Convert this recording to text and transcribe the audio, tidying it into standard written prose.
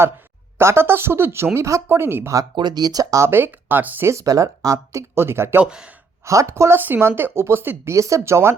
কাঁটাতার শুধু জমি ভাগ করেনি, ভাগ করে দিয়েছে আবেগ আর শেষ বেলার আত্মিক অধিকারকেও। হাটখোলা সীমান্তে উপস্থিত বিএসএফ জওয়ান।